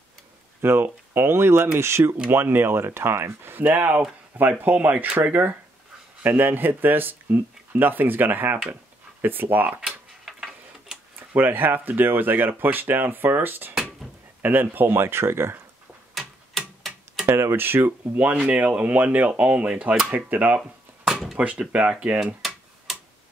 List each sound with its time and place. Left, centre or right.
0.6 s speech: right
2.3 s speech: right
3.5 s speech: right
9.8 s tick-tock: centre
11.3 s speech: right
16.2 s tick-tock: centre
17.3 s speech: right
18.1 s speech: right
20.5 s a sound: centre
21.4 s speech: right